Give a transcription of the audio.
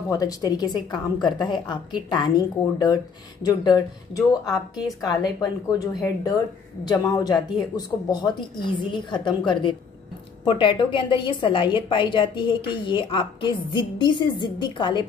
बहुत अच्छी तरीके से काम करता है। आपकी टैनिंग को, डर्ट जो आपके इस कालेपन को जो है डर्ट जमा हो जाती है उसको बहुत ही ईजीली ख़त्म कर देता है। पोटैटो के अंदर ये सलाहियत पाई जाती है कि ये आपके ज़िद्दी से ज़िद्दी काले।